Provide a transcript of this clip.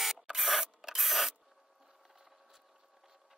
(no speech)